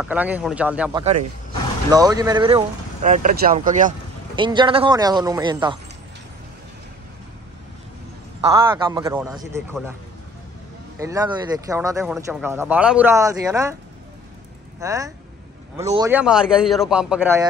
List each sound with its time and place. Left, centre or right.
0.0 s a man's voice: centre
8.4 s speech: centre
11.0 s speech: centre
14.8 s a man's voice: centre